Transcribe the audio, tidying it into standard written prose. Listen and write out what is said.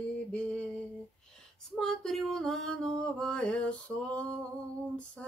Тебе. Смотрю на новое солнце.